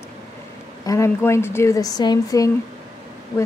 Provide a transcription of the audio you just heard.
And I'm going to do the same thing with